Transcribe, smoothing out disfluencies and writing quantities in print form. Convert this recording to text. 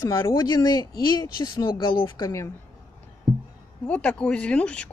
Смородины и чеснок головками. Вот такую зеленушечку.